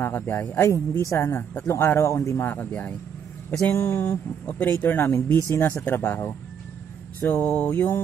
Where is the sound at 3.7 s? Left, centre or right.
Left.